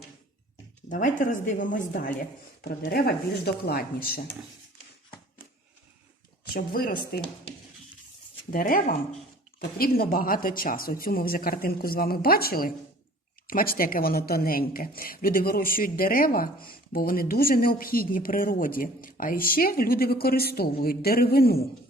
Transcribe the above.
Давайте роздивимось далі про дерева більш докладніше. Щоб вирости деревам, потрібно багато часу. Цю ми вже картинку з вами бачили. Бачите, яке воно тоненьке. Люди вирощують дерева, бо вони дуже необхідні природі. А ще люди використовують деревину.